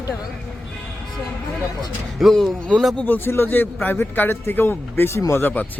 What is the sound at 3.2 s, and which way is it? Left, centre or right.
Speech, left.